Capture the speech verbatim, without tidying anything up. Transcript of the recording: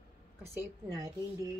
Kasi if not, hindi.